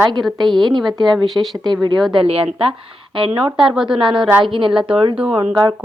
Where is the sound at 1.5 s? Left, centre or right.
Right.